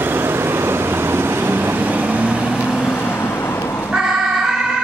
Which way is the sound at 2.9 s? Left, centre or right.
Left.